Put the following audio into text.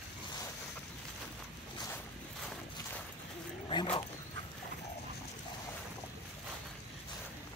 Rambo.